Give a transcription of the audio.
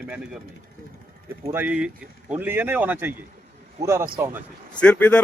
Manager नहीं, ये पूरा, ये ओनली ये नहीं होना चाहिए, पूरा रास्ता होना चाहिए। सिर्फ इधर।